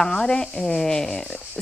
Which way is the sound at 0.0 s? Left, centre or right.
Centre.